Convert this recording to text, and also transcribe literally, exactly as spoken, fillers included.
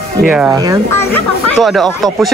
Iya. Tuh ada octopus.